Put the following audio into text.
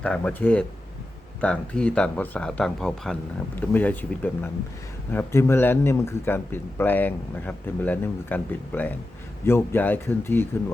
ต่างประเทศ ต่างที่ต่างภาษาต่างเผ่าพันธุ์นะครับไม่ใช่ชีวิตแบบนั้นนะครับ Temperance เนี่ยมันคือการเปลี่ยนแปลงนะครับ Temperance เนี่ยมันคือการเปลี่ยนแปลง โยกย้ายเคลื่อนที่เคลื่อนไหว